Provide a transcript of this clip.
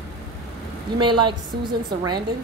You may like Susan Sarandon.